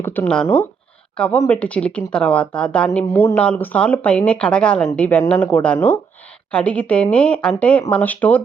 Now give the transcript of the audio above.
చిలుకుతున్నాను. కవ్వం పెట్టి చిలికిన తర్వాత దాన్ని 3-4 సార్లు పైనే కడగాలండి వెన్నను కూడాను. కడిగితేనే అంటే మనం స్టోర్.